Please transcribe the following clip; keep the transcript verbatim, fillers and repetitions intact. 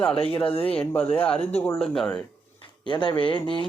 அடைகிறது என்பது அறிந்து கொள்ளுங்கள். எனவே.